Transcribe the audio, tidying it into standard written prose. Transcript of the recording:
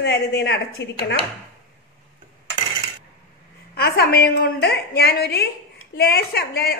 നേരം ഇതിങ്ങനെ അടച്ചിരിക്കണം. ആ സമയം കൊണ്ട് ഞാനൊരു ലേശം